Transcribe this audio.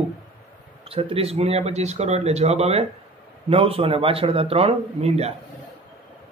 36 ગુણ્યા 25 કરો એટલે જવાબ આવે 900 ને પાછળતા 3 મીંડા.